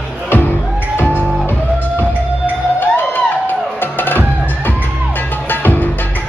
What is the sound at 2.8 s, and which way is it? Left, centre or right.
Music, left.